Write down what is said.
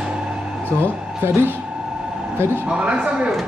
So, fertig? Fertig? Machen wir langsam hier.